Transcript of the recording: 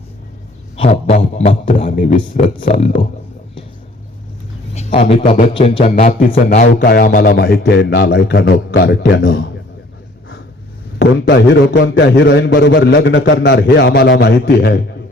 हा बाप मात्र आम्ही विसरत चाललो. अमिताभ बच्चनच्या नातीचं नाव काय आम्हाला माहिती आहे. नालायकानो, कार्ट्यानं, कोणता हिरो कोणत्या हिरोईन बरोबर लग्न करणार हे आम्हाला माहिती आहे.